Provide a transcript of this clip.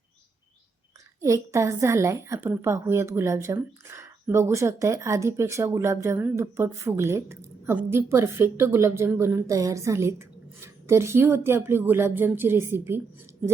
एक तास झालाय, आपण पाहूयात गुलाबजाम. बघू शकताय, आधीपेक्षा गुलाबजाम दुप्पट फुगलेत. अगदी परफेक्ट गुलाबजाम बनवून तयार झालेत. तर ही होती आपली गुलाबजामची रेसिपी.